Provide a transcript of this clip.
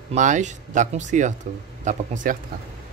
Mas dá conserto, dá para consertar.